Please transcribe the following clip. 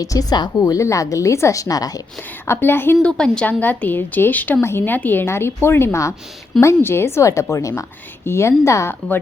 चाहूल लागलीच असणार आहे. आपल्या हिंदू पंचांगातील ज्येष्ठ महिन्यात येणारी पौर्णिमा म्हणजेच वटपौर्णिमा. यंदा.